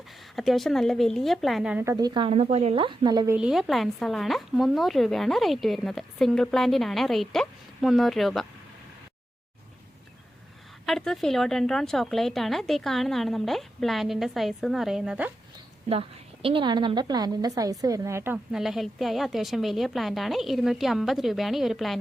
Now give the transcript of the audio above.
അത്യാവശ്യം നല്ല വലിയ പ്ലാന്റ് ആണ് കേട്ടോ. അത് ഈ കാണുന്ന പോലെയുള്ള നല്ല വലിയ പ്ലാന്റ്സുകളാണ്. 300 രൂപയാണ് റേറ്റ് വരുന്നത്. സിംഗിൾ പ്ലാന്റിനാണ് റേറ്റ് 300 രൂപ. അടുത്തത് ഫിലോഡെൻഡ്രോൺ ചോക്ലേറ്റ് ആണ്. ഇത് കാണുന്നതാണ് നമ്മുടെ പ്ലാന്റിന്റെ സൈസ് എന്ന് പറയുന്നത്. ഇതാ ഇങ്ങനെയാണ് നമ്മുടെ പ്ലാന്റിന്റെ സൈസ് വരുന്നത് കേട്ടോ. നല്ല ഹെൽത്തിയായ അത്യാവശ്യം വലിയ പ്ലാന്റ് ആണ്. 250 രൂപയാണ് ഈ ഒരു പ്ലാന്റിന്റെ.